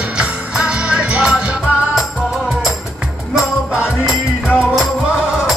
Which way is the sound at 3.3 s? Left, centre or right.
Centre.